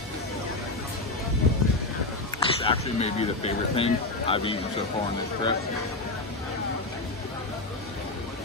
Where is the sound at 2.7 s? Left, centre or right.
Centre.